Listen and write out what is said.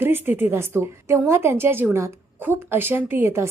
स्थितीत असतो तेव्हा त्यांच्या जीवनात खूप अशांती येत असते.